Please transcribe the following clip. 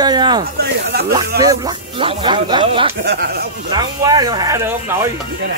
Nha. Lắc đi, lắc lắc lắc lắc lắc. Nóng quá sao hạ được ông nội.